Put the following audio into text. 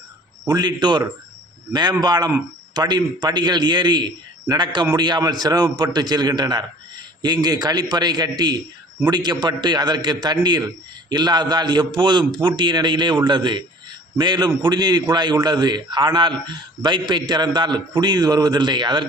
உள்ளிட்டோர் மேம்பாலம் படிகள் ஏறி நடக்க முடியாமல் சிரமப்பட்டு செல்கின்றனர். இங்கு கழிப்பறை கட்டி முடிக்கப்பட்டு அதற்கு தண்ணீர் இல்லாததால் எப்போதும் பூட்டிய நிலையிலே உள்ளது. மேலும் குடிநீர் குழாய் உள்ளது. ஆனால் பைப்பை திறந்தால் குடிநீர் வருவதில்லை. அதற்கு.